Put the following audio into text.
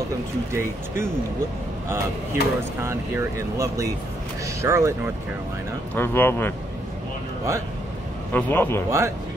Welcome to day 2 of HeroesCon here in lovely Charlotte, North Carolina. It's lovely. What? It's lovely. What?